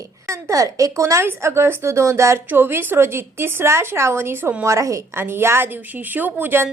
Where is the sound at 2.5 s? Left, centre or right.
Right.